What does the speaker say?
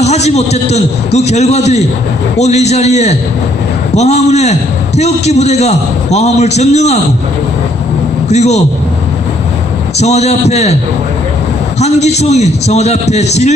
하지 못했던 그 결과들이 오늘 이 자리에 광화문의 태극기 부대가 광화문을 점령하고, 그리고 청와대 앞에 한기총이 청와대 앞에 진을